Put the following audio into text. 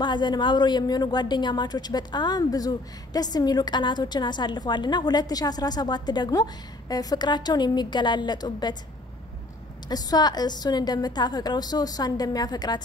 በሀዘንም አብረው የሚሆኑ ጓደኛማቾች በጣም ብዙ ደስ የሚሉ ቀናቶችን አሳልፈዋል እና 2017 ደግሞ ፍቅራቸውን የሚገላለጡበት፣ እሷ እሱን እንደምታፈቅረው እሱ እሷን እንደሚያፈቅራት።